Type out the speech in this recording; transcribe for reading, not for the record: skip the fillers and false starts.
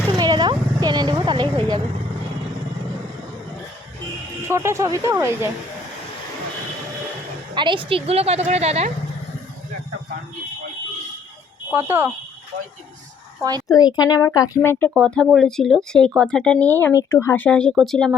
একটু মেরে দাও, টেনে দেবো, তাহলেই হয়ে যাবে। ছোট ছবি তো হয়ে যায়। আর এই স্টিকগুলো কত করে দাদা? কত? তো এখানে আমার কাকিমা একটা কথা বলেছিল, সেই কথাটা নিয়েই আমি একটু হাসাহাসি করছিলাম।